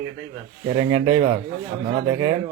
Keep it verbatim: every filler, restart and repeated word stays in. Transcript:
কেরেঙ্গের driver. আপনারা দেখেন।